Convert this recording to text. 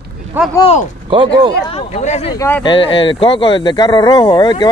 Coco. Coco. Le voy a decir que vaya con El Coco, el de carro rojo, que